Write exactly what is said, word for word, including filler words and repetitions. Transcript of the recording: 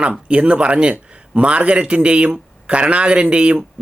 എന്ന് പറഞ്ഞ് മാർഗരറ്റിന്റെയും കരുണാകരന്റെയും.